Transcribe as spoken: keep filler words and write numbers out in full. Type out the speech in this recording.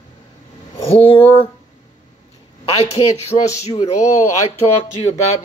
Whore. I can't trust you at all. I talked to you about